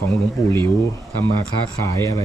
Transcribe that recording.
ของหลวงปู่หลิวทำมาค้าขายอะไร